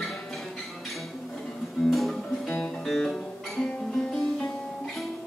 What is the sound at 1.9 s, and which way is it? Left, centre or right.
Music, centre.